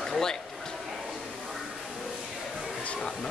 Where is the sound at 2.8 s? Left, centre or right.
Left.